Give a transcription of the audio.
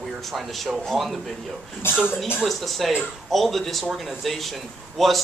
We were trying to show on the video. So needless to say, all the disorganization was